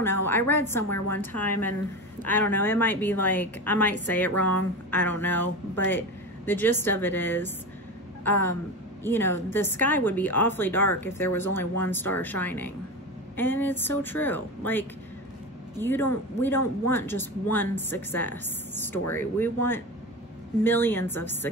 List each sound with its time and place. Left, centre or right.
0.0 s a woman's voice: centre